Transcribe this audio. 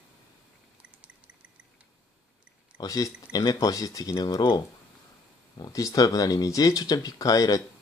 MF Assist 기능으로 디지털 분할 이미지, 초점 피크 하이라이트.